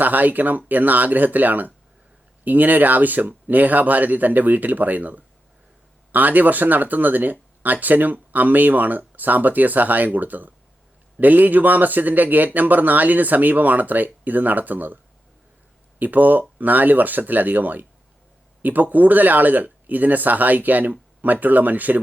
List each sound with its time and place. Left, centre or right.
0.0 s speech: right
16.0 s speech: right